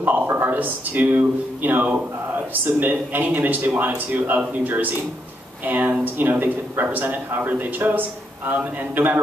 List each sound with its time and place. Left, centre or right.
0.0 s a man's voice: right
5.7 s a man's voice: right